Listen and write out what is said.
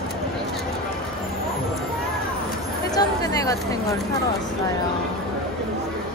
회전그네 같은 걸 타러 왔어요.